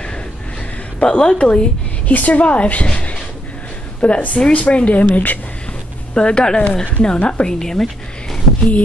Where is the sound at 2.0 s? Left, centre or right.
Left.